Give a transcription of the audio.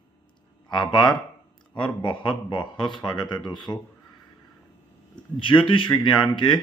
आभार और बहुत बहुत स्वागत है दोस्तों। ज्योतिष विज्ञान के